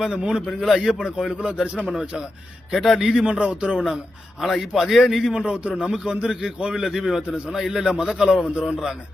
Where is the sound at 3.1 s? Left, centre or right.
Right.